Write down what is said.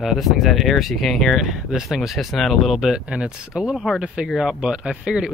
This thing's out of air, so you can't hear it. This thing was hissing out a little bit, and it's a little hard to figure out, but I figured it